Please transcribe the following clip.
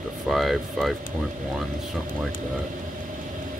To 5, 5.1, something like that.